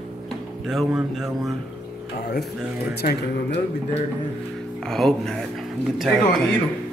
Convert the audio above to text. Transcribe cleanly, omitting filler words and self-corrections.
That one, that one. Oh, that tank ain't gonna never be dirty. Huh? I hope not. I'm gonna They gonna eat them.